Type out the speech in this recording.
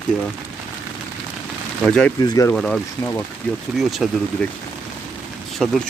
Ya. Acayip rüzgar var abi, şuna bak. Yatırıyor çadırı direkt. Çadır.